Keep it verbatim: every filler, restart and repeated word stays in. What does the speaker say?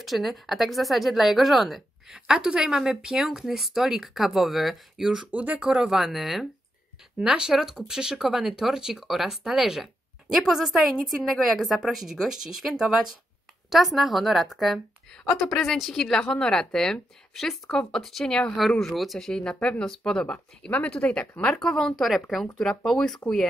Dziewczyny, a tak w zasadzie dla jego żony. A tutaj mamy piękny stolik kawowy, już udekorowany. Na środku przyszykowany torcik oraz talerze. Nie pozostaje nic innego, jak zaprosić gości i świętować. Czas na honoratkę. Oto prezenciki dla Honoraty. Wszystko w odcieniach różu, co się jej na pewno spodoba. I mamy tutaj tak, markową torebkę, która połyskuje.